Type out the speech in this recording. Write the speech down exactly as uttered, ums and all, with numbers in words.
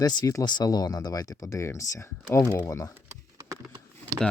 Де світло салона? Давайте подивимося. Ово воно.